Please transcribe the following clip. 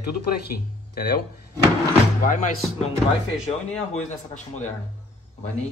Tudo por aqui, entendeu? Não vai feijão e nem arroz nessa caixa moderna. Não vai nem.